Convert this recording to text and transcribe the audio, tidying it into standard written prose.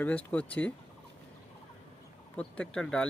Harvest করছি। প্রত্যেকটা ডাল।